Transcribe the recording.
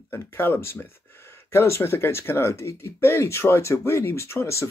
And Callum Smith. Callum Smith against Canelo. He barely tried to win. He was trying to survive.